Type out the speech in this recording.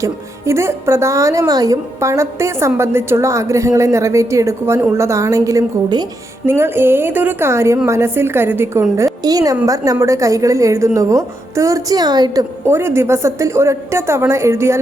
ഇത് പ്രധാനമായും പണത്തെ സംബന്ധിച്ചുള്ള ആഗ്രഹങ്ങളെ നിറവേറ്റിയെടുക്കുവാൻ ഉള്ളതാണെങ്കിലും കൂടി നിങ്ങൾ ഏതൊരു കാര്യം മനസ്സിൽ കരുതിക്കൊണ്ട് ഈ നമ്പർ നമ്മുടെ കൈകളിൽ എഴുതുന്നുവോ, തീർച്ചയായിട്ടും ഒരു ദിവസത്തിൽ ഒരൊറ്റ തവണ എഴുതിയാൽ.